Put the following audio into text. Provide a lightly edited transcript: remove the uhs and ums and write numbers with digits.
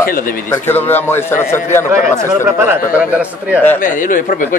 Perché lo devi Perché dovevamo essere a Satriano per la festa Ragazzi, sono preparato per andare a Satriano. Vedi, lui è proprio.